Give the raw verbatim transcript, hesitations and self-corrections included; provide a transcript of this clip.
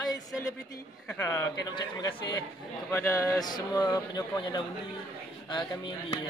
Hai selebriti. Okay, nak ucap terima kasih kepada semua penyokong yang dah undi uh, kami di.